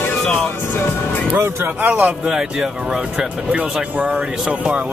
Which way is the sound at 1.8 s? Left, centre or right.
Right.